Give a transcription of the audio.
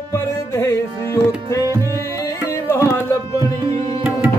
پردیس اوتھے نی ماں لبھنی۔